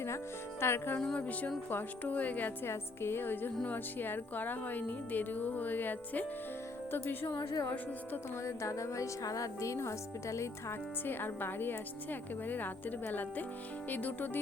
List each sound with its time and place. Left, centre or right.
0.6 s speech: left
1.0 s speech: centre
2.6 s speech: left
7.3 s a woman's voice: left
11.0 s speech: left